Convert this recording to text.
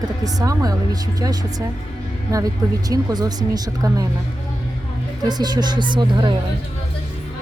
Такий самий, але відчуття, що це навіть по відтінку зовсім інша тканина. 1600 гривень.